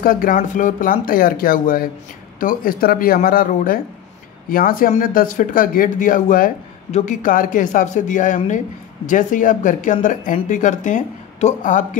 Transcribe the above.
का ground floor plan तैयार किया हुआ है। तो इस तरफ ये हमारा रोड है, यहाँ से हमने 10 फीट का गेट दिया हुआ है जो कि कार के हिसाब से दिया है हमने। जैसे ही आप घर के अंदर एंट्री करते हैं तो आपके।